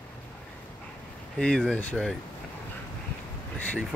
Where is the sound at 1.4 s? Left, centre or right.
Centre.